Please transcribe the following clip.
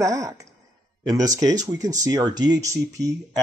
ACK. In this case, we can see our DHCP